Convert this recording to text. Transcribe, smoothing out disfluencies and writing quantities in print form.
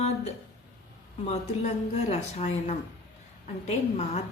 మధులంగ రసాయనం అంటే.